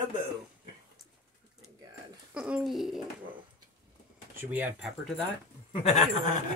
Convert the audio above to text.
My God. Yeah. Should we add pepper to that?